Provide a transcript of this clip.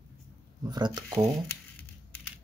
व्रत को।